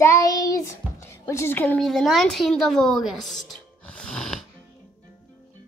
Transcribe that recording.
Days, which is going to be the 19th of August.